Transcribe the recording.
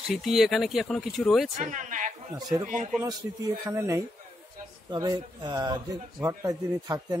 স্মৃতি এখানে কি এখনো কিছু রয়েছে? না, সেরকম কোনো স্মৃতি এখানে নেই। তবে যে ঘরটায় তিনি থাকতেন।